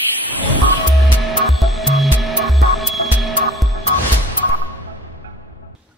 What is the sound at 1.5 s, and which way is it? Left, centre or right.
Music, centre.